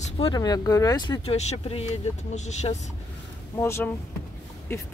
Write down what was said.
Спорим, я говорю, а если теща приедет, мы же сейчас можем и в